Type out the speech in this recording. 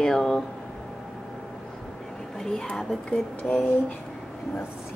Everybody have a good day, and we'll see.